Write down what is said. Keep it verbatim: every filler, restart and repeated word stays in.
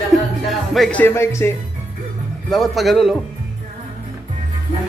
Maiksi, maiksi. Dapat pag ano, lo.